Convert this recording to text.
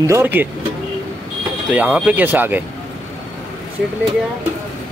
इंदौर के? तो यहाँ पे कैसे आ गए? सीट ले गया।